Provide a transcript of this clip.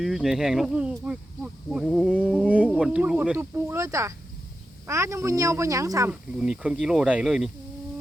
ใหญ่แห้งเนาะ โอ้โห อ้วนตุลุเลย ตุปุเลยจ้ะ ป้ายังบ่เหี่ยวบ่หยังซ้ำ รุ่นนี้ครึ่งกิโลได้เลยนี่